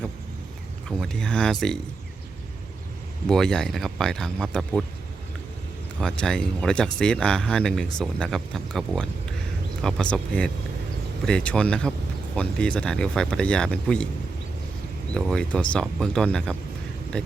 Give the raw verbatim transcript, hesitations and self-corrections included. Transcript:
ครับ ขบวนที่ ห้าสิบสี่ บัวใหญ่นะครับปลายทางมาบตาพุด ก็ใช้หัวรถจักร ซี เอส อาร์ ห้าหนึ่งหนึ่งศูนย์ นะครับทำขบวน ก็ประสบเหตุ อุบัติเหตุชนนะครับ คนที่สถานีรถไฟพัทยาเป็นผู้หญิง โดยตรวจสอบเบื้องต้นนะครับ ได้